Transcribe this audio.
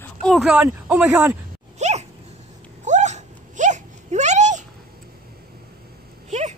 Oh god, oh my god. Here. Hold on. Here. You ready? Here.